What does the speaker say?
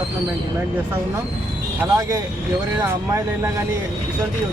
మేము డిమాండ్ చేస్తూ ఉన్నాం. అలాగే ఎవరైనా అమ్మాయిలైనా కానీ ఇటువంటి.